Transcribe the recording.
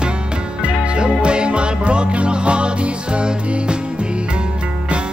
The way my broken heart is hurting me.